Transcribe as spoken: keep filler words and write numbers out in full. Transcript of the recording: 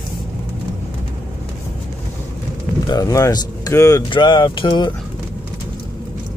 Got a nice good drive to it.